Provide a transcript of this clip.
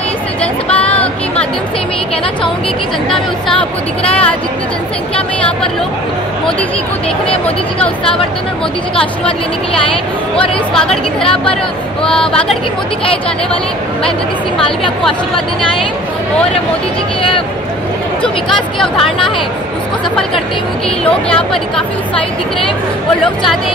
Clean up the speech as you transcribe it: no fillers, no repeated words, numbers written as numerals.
इस जनसभा के माध्यम से मैं ये कहना चाहूँगी कि जनता में उत्साह आपको दिख रहा है। आज इतनी जनसंख्या में यहाँ पर लोग मोदी जी को देखने, मोदी जी का उत्साहवर्धन और मोदी जी का आशीर्वाद लेने के लिए आए हैं। और इस वागड़ की धरा पर वागड़ के मोदी कहे जाने वाले महेंद्र सिंह मालवीय को आशीर्वाद देने आए हैं और मोदी जी के जो विकास की अवधारणा है उसको सफल करते हुए कि लोग यहाँ पर काफ़ी उत्साहित दिख रहे हैं और लोग चाहते हैं।